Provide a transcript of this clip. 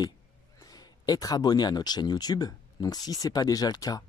Être abonné à notre chaîne YouTube. Donc si ce n'est pas déjà le cas,